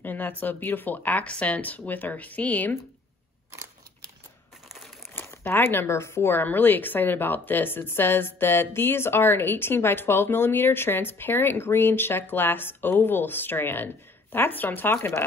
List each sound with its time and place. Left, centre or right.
0.0 s speech: left
5.1 s speech: left